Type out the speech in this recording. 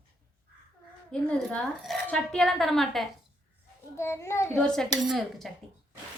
என்னதுடா? சட்டியெல்லாம் தரமாட்டேன். இது ஒரு சட்டி, இன்னும் இருக்கு சட்டி.